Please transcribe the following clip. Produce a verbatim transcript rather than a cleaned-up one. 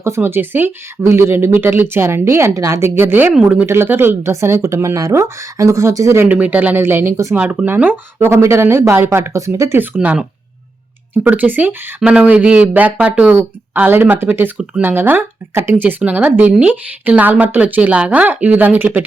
కోసం వచ్చేసి వీళ్ళు రెండు మీటర్లు ఇచ్చారండి. అంటే నా దగ్గరదే మూడు మీటర్లతో డ్రెస్ అనేది కుట్టమన్నారు. అందుకోసం వచ్చేసి రెండు మీటర్లు అనేది లైనింగ్ కోసం వాడుకున్నాను. ఒక మీటర్ అనేది బాడీ పార్ట్ కోసం అయితే తీసుకున్నాను. ఇప్పుడు వచ్చేసి మనం ఇది back part already మడత పెట్టేసి కుట్టుకున్నాం కదా, కటింగ్ చేసుకున్నాం కదా, దీన్ని ఇట్లా నాలుగు మడతలు వచ్చేలాగా ఈ విధంగా ఇట్లా పెట్టు.